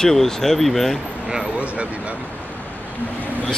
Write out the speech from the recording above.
Shit was heavy, man. Yeah, it was heavy, man.